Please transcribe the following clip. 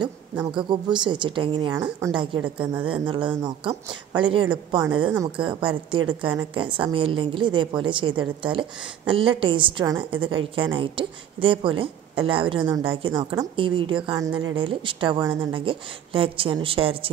നമുക്ക് കുബൂസ് വെച്ചിട്ട് എങ്ങനെയാണ് ഉണ്ടാക്കിയെടുക്കുന്നത് എന്നുള്ളത് നോക്കാം. വളരെ എളുപ്പമാണിത്. നമുക്ക് പരത്തിയെടുക്കാനൊക്കെ സമയമില്ലെങ്കിൽ ഇതേപോലെ ചെയ്തെടുത്താൽ നല്ല ടേസ്റ്റുമാണ് ഇത് കഴിക്കാനായിട്ട്. ഇതേപോലെ എല്ലാവരും ഒന്ന് ഉണ്ടാക്കി നോക്കണം. ഈ വീഡിയോ കാണുന്നതിനിടയിൽ ഇഷ്ടമാണെന്നുണ്ടെങ്കിൽ ലൈക്ക് ചെയ്യാനും ഷെയർ ചെയ്യാനും.